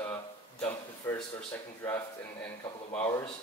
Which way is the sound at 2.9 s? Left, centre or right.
Left.